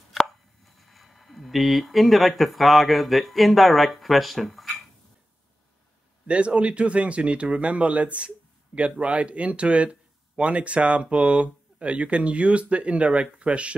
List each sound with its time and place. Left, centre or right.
0.1 s speech: centre
6.2 s speech: right